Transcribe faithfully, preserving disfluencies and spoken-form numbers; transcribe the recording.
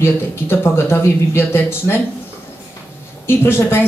Biblioteki. To pogotowie biblioteczne. I proszę Państwa,